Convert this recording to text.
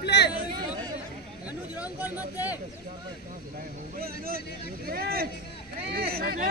अनुज wrong ball मत दे।